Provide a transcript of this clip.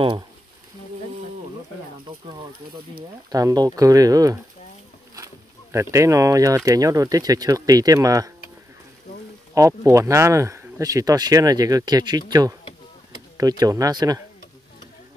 Tàn đô cơ đi ừ. Để té nó giờ tiền nhau rồi té chơi chơi kỳ thế mà. Ốp buồn na nữa, nó chỉ to xía này chỉ có kia chỉ cho tôi chỗ na xí nè.